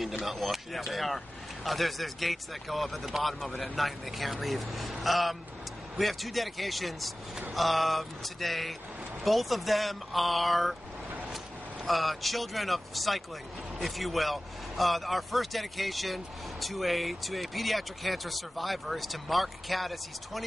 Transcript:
To Mount Washington. Yeah, they are. There's gates that go up at the bottom of it at night and they can't leave. We have two dedications today. Both of them are children of cycling, if you will. Our first dedication to a pediatric cancer survivor is to Mark Caddis. He's 20.